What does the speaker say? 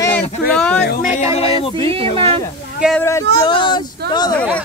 El clutch me cayó encima, quebró el clutch, todo.